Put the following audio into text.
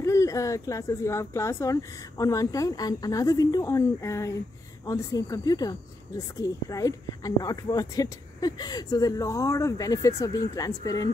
Classes, you have class on one time and another window on the same computer. Risky, right? And not worth it. So there's a lot of benefits of being transparent.